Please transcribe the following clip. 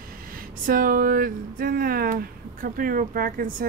So then the company wrote back and said,